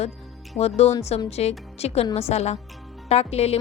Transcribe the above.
व 2 चमचे चिकन मसाला. टाकलेले.